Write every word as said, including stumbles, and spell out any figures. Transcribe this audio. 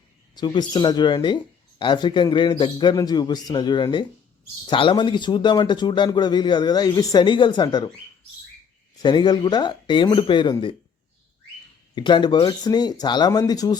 చూపిస్తున్నా చూడండి, ఆఫ్రికన్ గ్రేని దగ్గర నుంచి చూపిస్తున్నా చూడండి. చాలామందికి చూద్దామంటే చూడడానికి కూడా వీలు కాదు కదా. ఇవి సెనిగల్స్ అంటారు. సెనిగల్ కూడా టేముడు పేరుంది. ఇట్లాంటి బర్డ్స్ని చాలామంది చూ.